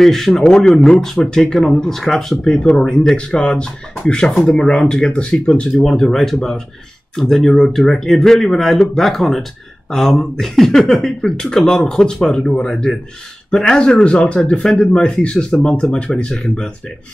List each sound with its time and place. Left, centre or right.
0.0 s speech: centre
0.4 s speech: centre
2.6 s speech: centre